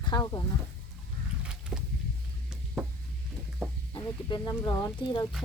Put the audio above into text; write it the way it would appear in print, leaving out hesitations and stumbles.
เข้าก่อนนะ อันนี้จะเป็นน้ำร้อนที่เรา